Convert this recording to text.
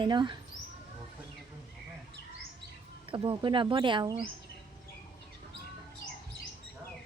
เนาะ ก็บอกเพิ่นว่าบ่ได้เอา